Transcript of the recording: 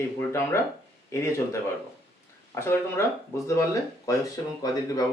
এই ভুলটা আমরা এড়িয়ে চলতে পারবো। আশা করি তোমরা বুঝতে পারলে কয় হ্রস্ব এবং কয় দীর্ঘ ব্যবহার।